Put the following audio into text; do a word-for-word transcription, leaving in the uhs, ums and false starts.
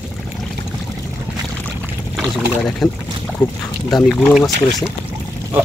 এই যে বন্ধুরা দেখেন, খুব দামি গুঁড়ো মাছ পড়েছে।